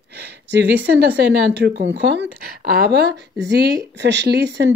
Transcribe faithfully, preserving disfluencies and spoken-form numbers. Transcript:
Sie wissen, dass eine Entrückung kommt, aber sie verschließen.